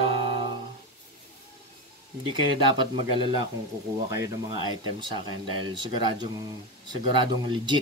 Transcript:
Hindi kayo dapat mag-alala kung kukuha kayo ng mga items sa akin dahil siguradong, siguradong legit.